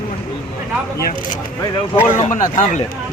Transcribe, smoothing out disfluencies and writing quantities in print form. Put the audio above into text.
16 નંબરના થાંભલે.